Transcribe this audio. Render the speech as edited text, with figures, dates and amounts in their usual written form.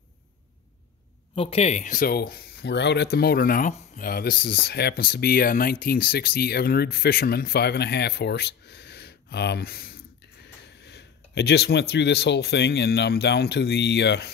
Okay, so we're out at the motor now. This happens to be a 1960 Evinrude Fisherman 5.5 horse. I just went through this whole thing and I'm down to the